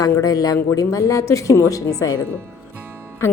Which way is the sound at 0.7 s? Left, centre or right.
Left.